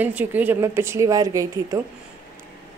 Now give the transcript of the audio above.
मिल चुकी हूँ जब मैं पिछली बार गई थी तो।